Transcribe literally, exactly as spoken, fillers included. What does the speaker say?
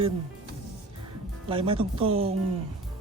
น ไหลมาตรงๆ